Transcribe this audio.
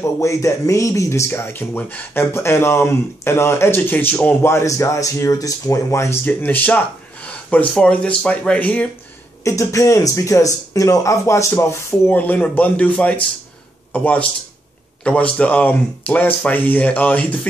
A way that maybe this guy can win and educate you on why this guy's here at this point and why he's getting this shot. But as far as this fight right here, it depends because, you know, I've watched about 4 Leonard Bundu fights. I watched the last fight he had. He defeated